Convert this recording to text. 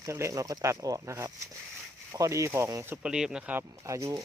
เล็กๆเราก็ตัดออกนะครับ ข้อดีของซุปเปอร์ลีฟนะครับ อายุ